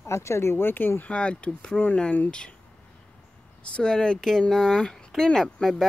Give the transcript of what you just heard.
Actually working hard to prune and so that I can clean up my